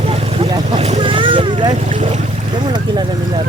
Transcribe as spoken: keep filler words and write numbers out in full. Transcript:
Dali lang. Hindi mo lang kilala nila.